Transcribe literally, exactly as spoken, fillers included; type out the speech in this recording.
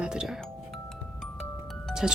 드려요. 제.